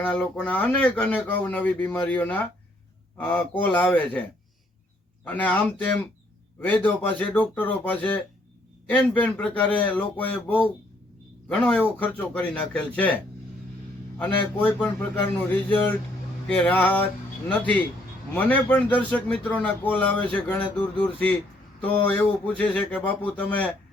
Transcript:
ઘણા લોકોના અનેક અનેક અવનવી બીમારીઓના કોલ આવે છે અને આમ તેમ વૈદ્યો પાસે, ડૉક્ટરો પાસે એન પેન પ્રકારે લોકોએ બહુ ઘણો એવો ખર્ચો કરી નાખેલ છે અને કોઈ પણ પ્રકારનું રિઝલ્ટ કે રાહત નથી. મને પણ દર્શક મિત્રોના કોલ આવે છે ઘણે દૂર દૂરથી, તો એવું પૂછે છે કે બાપુ, તમે